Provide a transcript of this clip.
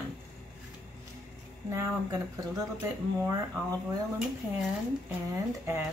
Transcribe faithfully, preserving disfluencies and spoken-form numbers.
Now I'm gonna put a little bit more olive oil in the pan and add